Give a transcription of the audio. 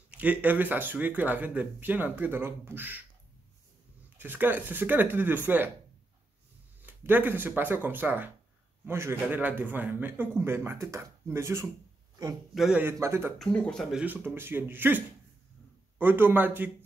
Et elle veut s'assurer que la viande est bien entrée dans notre bouche. C'est ce qu'elle était de faire. Dès que ça se passait comme ça, moi je regardais là devant, hein, mais un coup, ma tête a tourné comme ça, mes yeux sont tombés sur elle. Juste, automatiquement.